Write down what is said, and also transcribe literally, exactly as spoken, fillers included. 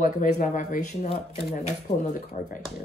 Like raise my vibration up, and then let's pull another card right here.